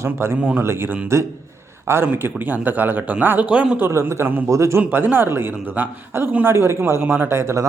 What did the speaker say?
13 இருந்து ஆரம்பிக்கக்கூடிய அந்த காலகட்டம் தான். அது கோயம்புத்தூர்லேருந்து கிளம்பும்போது ஜூன் 16 இருந்து தான். அதுக்கு முன்னாடி வரைக்கும் வழக்கமான டயத்தில் தான்.